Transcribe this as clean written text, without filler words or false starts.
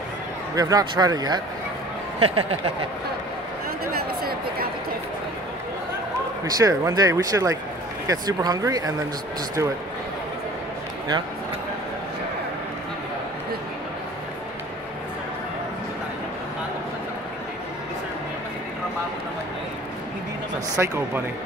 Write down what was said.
We have not tried it yet. I don't think that was a big appetite for it. We should. One day we should like get super hungry and then just do it. Yeah? It's a psycho bunny.